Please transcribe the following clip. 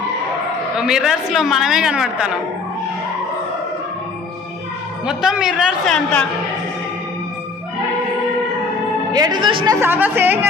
మిర్రర్స్లో మనమే కనబడతాను. మొత్తం మిర్రర్స్ అంతా. ఎటు చూసినా సభ సేమ్.